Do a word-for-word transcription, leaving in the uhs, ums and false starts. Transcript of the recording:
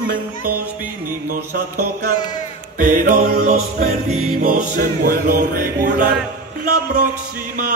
Instrumentos vinimos a tocar, pero los perdimos en vuelo regular. La próxima.